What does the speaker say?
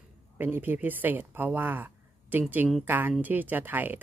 เป็น EP พิเศษเพราะว่าจริงๆการที่จะถ่าย